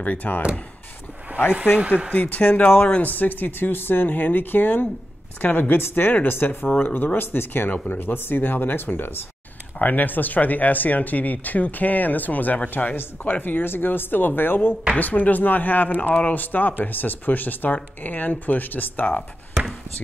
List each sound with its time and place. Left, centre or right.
0.0 s speech: left
2.1 s speech: left
7.7 s speech: left
8.0 s speech: left
15.0 s speech: left